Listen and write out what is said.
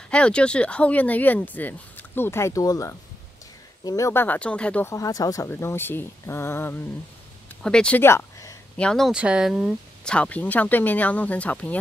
还有就是后院的院子路太多了，你没有办法种太多花花草草的东西，会被吃掉。你要弄成草坪，像对面那样弄成草坪也。